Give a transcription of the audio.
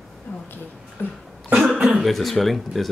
Okay. There's a swelling. There's